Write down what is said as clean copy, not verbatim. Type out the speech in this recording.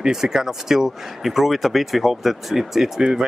If we kind of still improve it a bit, we hope that it